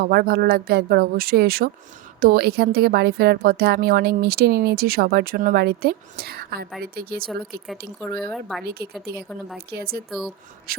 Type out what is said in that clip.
সবার ভালো লাগবে, একবার অবশ্যই এসো। তো এখান থেকে বাড়ি ফেরার পথে আমি অনেক মিষ্টি নিয়ে নিয়েছি সবার জন্য বাড়িতে। আর বাড়িতে গিয়ে চলো কেক কাটিং করবো এবার। বাড়ির কেক কাটিং এখনও বাকি আছে, তো।